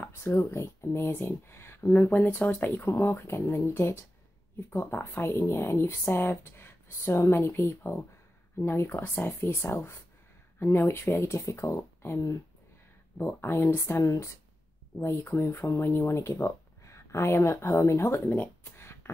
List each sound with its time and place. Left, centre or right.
0.0 s speech: left
14.0 s speech: left
15.0 s speech: left